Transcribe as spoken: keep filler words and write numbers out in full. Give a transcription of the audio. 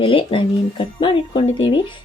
ಮೇಲೆ ನಾವೇನು ಕಟ್ ಮಾಡಿ ಇಟ್ಕೊಂಡಿದ್ದೀವಿ.